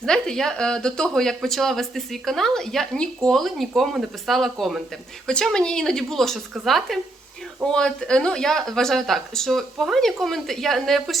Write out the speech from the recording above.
Знаєте, я до того, як почала вести свій канал, я ніколи нікому не писала коменти. Хоча мені іноді було що сказати. От, ну, я вважаю так, що погані коменти я не пишу.